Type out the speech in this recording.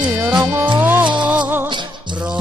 เรางอ รอ